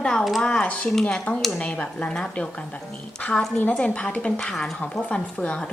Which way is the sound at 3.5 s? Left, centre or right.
Left.